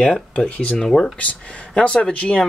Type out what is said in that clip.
Yet, but he's in the works. I also have a GM